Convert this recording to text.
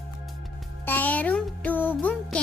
ടയറും ട്യൂബും.